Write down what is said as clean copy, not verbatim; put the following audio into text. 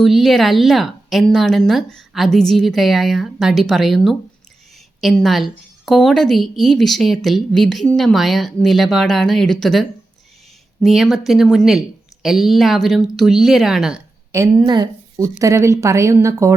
തുല്യരല്ല എന്നാണെന്ന് അതിജീവിതയായ നടി പറയുന്നു. എന്നാൽ കോടതി ഈ വിഷയത്തിൽ വിഭിന്നമായ നിലപാടാണ് എടുത്തത്. നിയമത്തിന് മുന്നിൽ എല്ലാവരും തുല്യരാണ് എന്ന് ഉത്തരവിൽ പറയുന്ന.